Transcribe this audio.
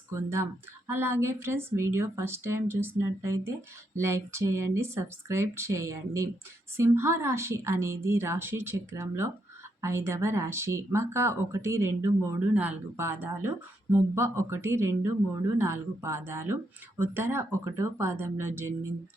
తెలుసుకుందాం. అలాగే friends, video first time చూసినట్లయితే లైక్ చేయండి, సబ్స్క్రైబ్ చేయండి. సింహరాశి అనేది రాశి చక్రంలో ఐదవ రాశి. మక 1, 2, 3, 4 పాదాలు, ముబ్బ 1, 2, 3, 4 పాదాలు, ఉత్తర 1వ పాదంలో.